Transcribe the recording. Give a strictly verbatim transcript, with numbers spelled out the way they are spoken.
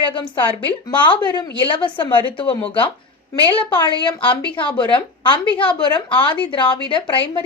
கழகம் சார்பில் மாபெரும் இலவச மருத்துவ முகாம் மேலப்பாளையம் அம்பிகாபுரம் அம்பிகாபுரம் ஆதி திராவிட பிரைமரி.